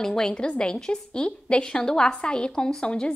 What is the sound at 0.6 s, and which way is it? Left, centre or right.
A woman's voice, left.